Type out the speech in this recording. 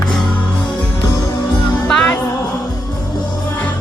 Bye.